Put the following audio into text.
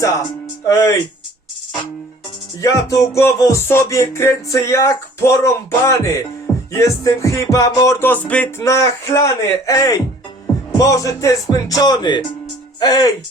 Ej! Ja tą głową sobie kręcę jak porąbany. Jestem chyba, mordo, zbyt nachlany. Ej! Może też zmęczony. Ej!